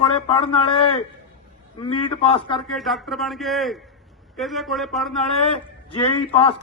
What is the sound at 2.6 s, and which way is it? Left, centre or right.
Speech, centre.